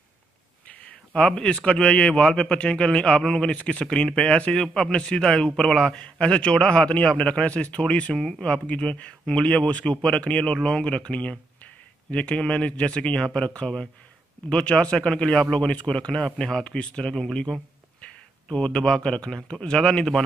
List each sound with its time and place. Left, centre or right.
0.7 s a man's voice: left